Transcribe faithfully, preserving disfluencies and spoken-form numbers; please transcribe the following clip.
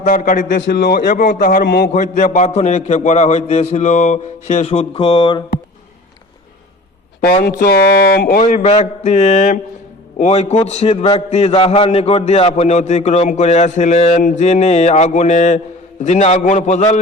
সাঁতার কাটিতেছিল এবং তাহার মুখ হইতে পাথর নিক্ষেপ করা হইতেছিল, সে সুদখোর। পঞ্চম, ওই ব্যক্তি, ওই কুৎসিত ব্যক্তি যাহার নিকট দিয়ে আপনি অতিক্রম করিয়াছিলেন, যিনি আগুনে যিনি আগুন প্রজ্বালিত।